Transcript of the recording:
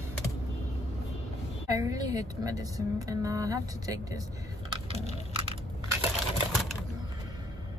I really hate medicine and I have to take this.